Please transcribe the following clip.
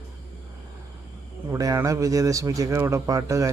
ഇവിടെയാണ് വിജയദശമിക്കൊക്കെ ഇവിടെ പാട്ട്.